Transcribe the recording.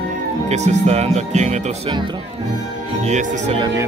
Que se está dando aquí en Metrocentro. Y este es el ambiente.